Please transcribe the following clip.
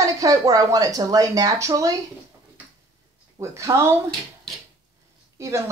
Kind of coat where I want it to lay naturally with comb, even.